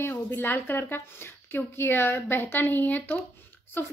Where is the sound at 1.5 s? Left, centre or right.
Left.